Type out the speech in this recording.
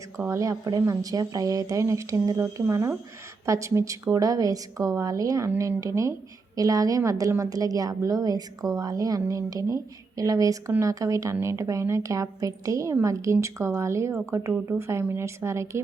వేసుకోవాలి, అప్పుడే మంచిగా ఫ్రై అవుతాయి. నెక్స్ట్ ఇందులోకి మనం పచ్చిమిర్చి కూడా వేసుకోవాలి. అన్నింటినీ ఇలాగే మధ్యలో మధ్యలో గ్యాప్లో వేసుకోవాలి అన్నింటినీ. ఇలా వేసుకున్నాక వీటన్నింటిపైన క్యాప్ పెట్టి మగ్గించుకోవాలి ఒక 2 to 5 minutes వరకు.